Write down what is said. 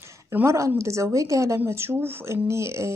المرأة المتزوجة لما تشوف ان.